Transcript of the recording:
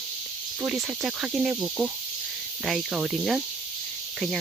뿌리 살짝 확인해보고 나이가 어리면 그냥.